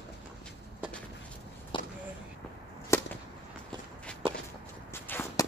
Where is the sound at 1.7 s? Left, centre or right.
Left.